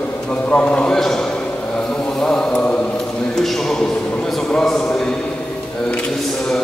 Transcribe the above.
Надбрамна вежа, ну, вона найбільшого розміру. Ми зобразили її із